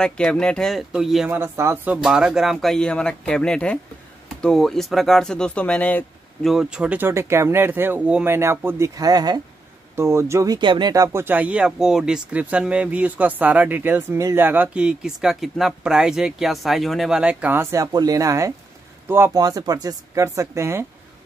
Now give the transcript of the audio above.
Cabinet है, तो ये हमारा 712 ग्राम का ये हमारा कैबिनेट है। तो इस प्रकार से दोस्तों मैंने जो छोटे छोटे कैबिनेट थे वो मैंने आपको दिखाया है। तो जो भी कैबिनेट आपको चाहिए आपको डिस्क्रिप्शन में भी उसका सारा डिटेल्स मिल जाएगा कि किसका कितना प्राइस है, क्या साइज होने वाला है, कहाँ से आपको लेना है, तो आप वहाँ से परचेस कर सकते हैं।